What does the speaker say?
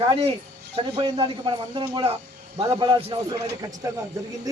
కానీ చనిపోయిన దానికి మనం అందరం కూడా బాధపడాల్సిన అవసరం అయితే ఖచ్చితంగా జరిగింది.